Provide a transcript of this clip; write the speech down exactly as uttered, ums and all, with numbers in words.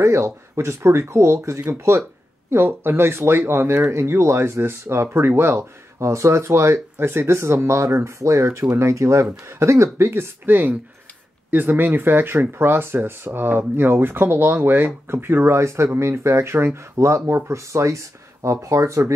Rail, which is pretty cool because you can put, you know, a nice light on there and utilize this uh, pretty well. Uh, so that's why I say this is a modern flair to a nineteen eleven. I think the biggest thing is the manufacturing process. Um, you know, we've come a long way, computerized type of manufacturing, a lot more precise uh, parts are being